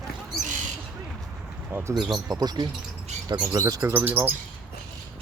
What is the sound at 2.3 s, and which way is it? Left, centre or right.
Speech, right.